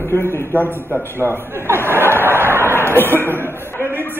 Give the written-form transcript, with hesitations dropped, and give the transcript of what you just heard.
Könnte ich den ganzen Tag schlafen. Er nimmt.